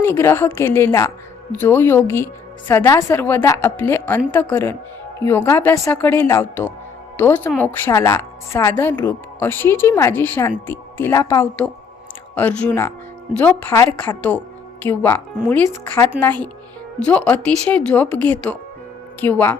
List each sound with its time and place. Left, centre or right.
0.0 s a woman's voice: centre